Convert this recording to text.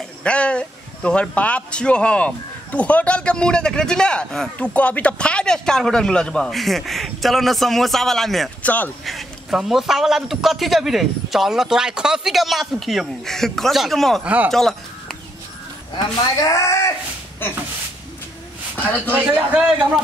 रे तोहर बाप छियो हम, तू होटल के मुंह ने देखने छी ना, तू कहबी त 5 स्टार होटल में लजबा। चलो ना समोसा वाला में। चल समोसा वाला में तू कथी जबी रे? चल ना तोरा खसी के मांस खिएबू। खसी के मांस? हां चल। अरे तोरी हमरा।